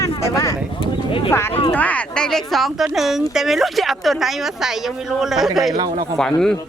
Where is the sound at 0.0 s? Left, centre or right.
Left.